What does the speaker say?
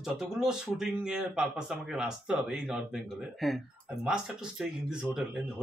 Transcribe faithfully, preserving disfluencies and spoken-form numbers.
যতগুলো শুটিং এর পারপাস আমাকে আসতে হবে এই নর্থ বেঙ্গলে, হ্যাঁ। I must have to stay in this hotel in.